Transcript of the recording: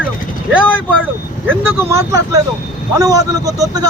ఏమైపోయాడు? ఎందుకు మాట్లాడట్లేదు? మనువాదులకు తొత్తుగా.